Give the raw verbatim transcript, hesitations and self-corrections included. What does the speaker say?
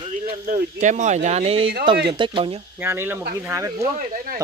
Cho em hỏi nhà này tổng diện tích bao nhiêu? Nhà này là một nghìn hai trăm mét vuông.